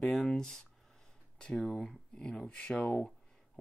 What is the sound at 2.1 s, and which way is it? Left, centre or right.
Speech, centre.